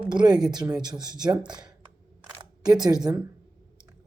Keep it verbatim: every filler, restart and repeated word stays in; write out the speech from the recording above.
Buraya getirmeye çalışacağım. Getirdim.